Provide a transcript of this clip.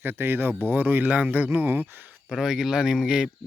ಇದು ಬೋರು ಇಲ್ಲ ಅಂದ್ರೂ ಪರವಾಗಿಲ್ಲ ನಿಮಗೆ.